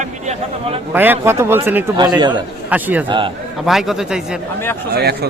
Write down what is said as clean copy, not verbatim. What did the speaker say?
ভাইয়া কত বলছেন একটু বলেন? 80,000। 80,000। আর ভাই কত চাইছেন? 100।